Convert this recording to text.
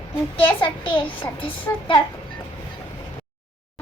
63, 67।